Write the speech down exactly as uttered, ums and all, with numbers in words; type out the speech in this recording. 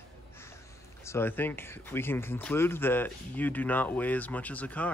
So I think we can conclude that you do not weigh as much as a car.